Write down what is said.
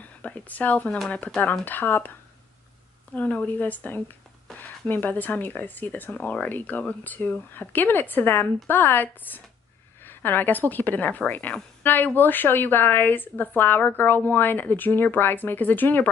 By itself, and then when I put that on top, I don't know, what do you guys think? I mean, by the time you guys see this, I'm already going to have given it to them, but I don't know, I guess we'll keep it in there for right now. And I will show you guys the Flower Girl one, the Junior Bridesmaid, because the Junior